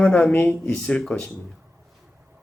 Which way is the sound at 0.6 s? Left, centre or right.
Centre.